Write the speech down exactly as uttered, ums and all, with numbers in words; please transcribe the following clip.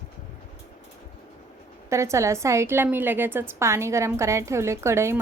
तर चला, साईडला मी लगेचच पाणी गरम करायला ठेवले कढई.